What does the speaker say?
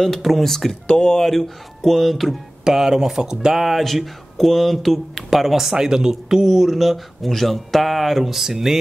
Tanto para um escritório, quanto para uma faculdade, quanto para uma saída noturna, um jantar, um cinema.